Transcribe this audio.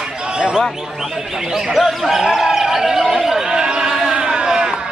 Ayo, Bang.